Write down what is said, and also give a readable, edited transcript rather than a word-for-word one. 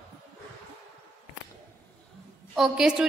Okay.